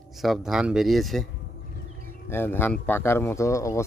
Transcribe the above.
সব ধান বেরিয়েছে, ধান পাকার মতো অবস্থা।